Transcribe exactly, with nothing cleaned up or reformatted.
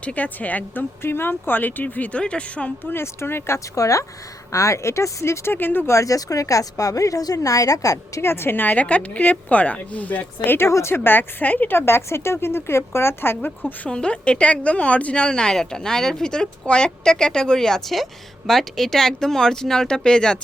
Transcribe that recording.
ঠিক আছে, একদম প্রিমিয়াম কোয়ালিটির ভিতর। এটা সম্পূর্ণ স্টোনের কাজ করা। আর এটা স্লিভসটা কিন্তু গর্জাস করে কাজ পাবে। এটা হচ্ছে নায়রা কাট, ঠিক আছে, নায়রা কাট ক্রেপ করা। এটা হচ্ছে ব্যাক সাইড, এটা ব্যাক সাইডটাও কিন্তু ক্রেপ করা থাকবে, খুব সুন্দর। এটা একদম অরিজিনাল নায়রাটা। নায়রার ভিতরে কয়েকটা ক্যাটাগরি আছে, বাট এটা একদম অরিজিনালটা পেয়ে যাচ্ছে।